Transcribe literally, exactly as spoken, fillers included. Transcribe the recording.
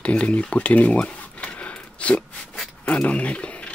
And then you put a new one. So I don't need.